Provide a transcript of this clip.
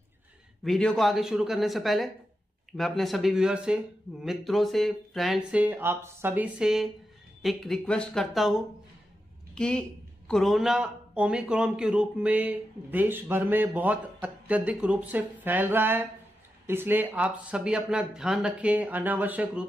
Video को आगे शुरू करने से पहले मैं अपने सभी व्यूअर से, मित्रों से, फ्रेंड से, आप सभी से एक रिक्वेस्ट करता हूं कि कोरोना ओमिक्रॉन के रूप में देश भर में बहुत अत्यधिक रूप से फैल रहा है, इसलिए आप सभी अपना ध्यान रखें, अनावश्यक रूप।